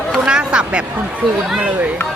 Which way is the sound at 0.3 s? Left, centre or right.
Centre.